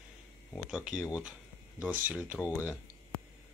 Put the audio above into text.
Вот такие вот 20-литровые.